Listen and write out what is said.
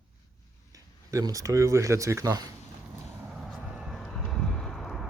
Демонструю вигляд з вікна.